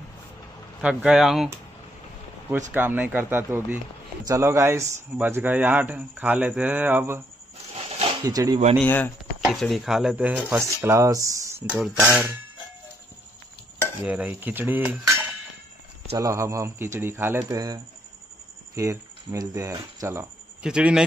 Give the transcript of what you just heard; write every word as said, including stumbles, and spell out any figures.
थक गया हूँ, कुछ काम नहीं करता तो भी। चलो गाइस बज गए आठ, खा लेते हैं अब। खिचड़ी बनी है, खिचड़ी खा लेते हैं, फर्स्ट क्लास जोरदार। ये रही खिचड़ी। चलो हम हम खिचड़ी खा लेते हैं, फिर मिलते हैं। चलो खिचड़ी नहीं।